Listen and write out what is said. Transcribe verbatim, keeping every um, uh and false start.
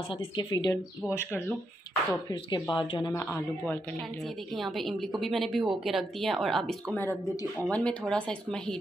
साथ इसके feeder wash कर लूँ, तो फिर उसके बाद जो है ना मैं आलू बॉयल करने के लिए। ये देखिए यहाँ पे इमली को भी मैंने भिगो के रख दिया है और अब इसको मैं रख देती हूँ ओवन में, थोड़ा सा इसको मैं हीट।